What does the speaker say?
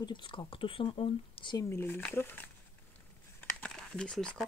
Будет с кактусом он, 7 миллилитров. Если с